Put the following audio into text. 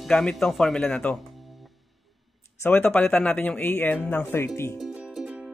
Gamit tong formula na to. So ito, palitan natin yung AN ng 30.